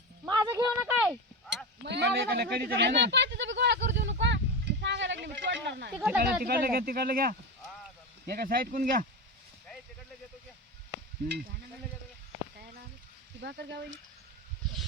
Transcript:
माझं घेऊ ना काय. तिकडलं इकडलं कडीचं घ्या ना. पाचीचा बी गोळा करू देऊ नका, मी सांगायला लागले, मी तोडणार नाही. तिकडलं तिकडलं घ्या, तिकडलं घ्या, एका साईड कोण घ्या. हम्म. काय लागलं? ती भाकर घ्या वहिनी.